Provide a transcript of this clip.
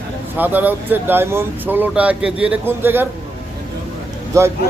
সাদাটা হচ্ছে ডায়মন্ড, 16 টাকা কেজি। এটা কোন জায়গার? জয়পুর।